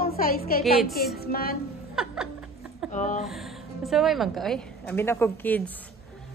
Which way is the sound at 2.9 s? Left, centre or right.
Left.